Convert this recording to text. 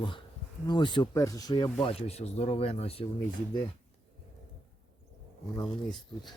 Ну ось перше, що я бачу, ось здоровенно, ось вниз іде. Вона вниз тут.